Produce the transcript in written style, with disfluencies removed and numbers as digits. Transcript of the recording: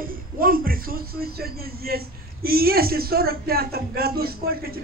Он присутствует сегодня здесь. И если в 45 году, сколько тебе?